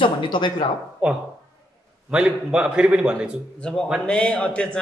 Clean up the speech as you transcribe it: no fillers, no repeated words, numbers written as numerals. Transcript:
भन्ने तपाईँ कुरा हो। मैले फेरि पनि भन्दैछु, जब अन्याय अत्याचार।